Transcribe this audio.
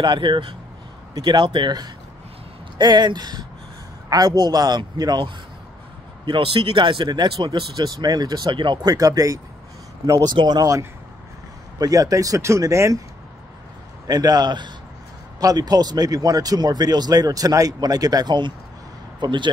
Out here to get out there. And I will, you know, see you guys in the next one. This is just mainly just a, you know, quick update, you know what's going on. But yeah, thanks for tuning in. And probably post maybe one or two more videos later tonight when I get back home from the gym.